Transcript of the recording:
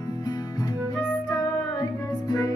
When this darkness breaks.